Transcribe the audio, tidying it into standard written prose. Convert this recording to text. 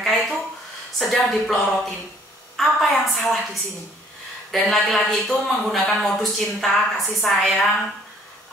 Itu sedang dipelorotin. Apa yang salah di sini? Dan laki-laki itu menggunakan modus cinta, kasih sayang.